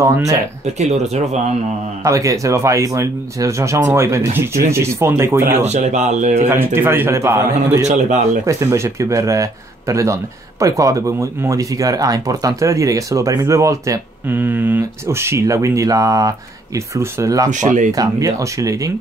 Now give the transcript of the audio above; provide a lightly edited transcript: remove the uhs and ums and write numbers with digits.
Cioè, perché loro se lo fanno. Ah, perché se lo fai, tipo, se lo facciamo noi, ci sfonda i coglioni. Ti le palle. Ti fradicia le palle. Una doccia alle palle. Questo invece è più per le donne. Poi qua, vabbè, puoi modificare. Ah, importante da dire che se lo premi due volte oscilla, quindi il flusso dell'acqua cambia, oscillating.